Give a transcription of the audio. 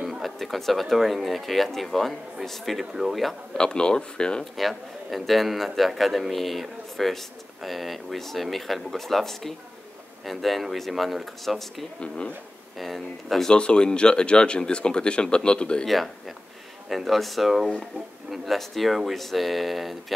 At the conservatory in Kiryat Tivon with Philip Luria. Up north, yeah. Yeah, and then at the academy first with Michael Bogoslavsky, and then with Emmanuel Krasovsky. And who is also a judge in this competition, but not today. Yeah. And also last year with the